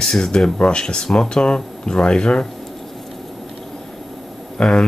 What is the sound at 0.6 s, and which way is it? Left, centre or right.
Speech, left.